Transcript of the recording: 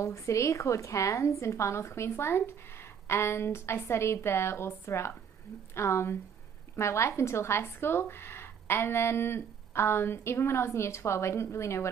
City called Cairns in far north Queensland, and I studied there all throughout my life until high school. And then even when I was in year 12, I didn't really know what